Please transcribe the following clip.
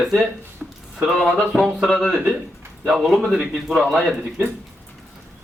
Sıralamada son sırada dedi. Ya olur mu dedik, biz buraya Alanya dedik biz.